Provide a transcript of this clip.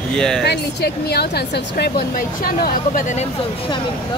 Yes. Kindly check me out and subscribe on my channel. I go by the names of Shamim Vlog.